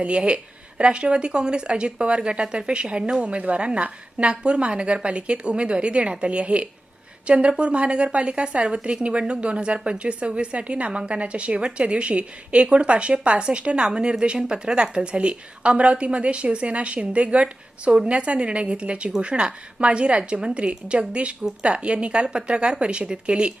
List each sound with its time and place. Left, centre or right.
0.0 s a woman's voice: right
3.2 s a woman's voice: right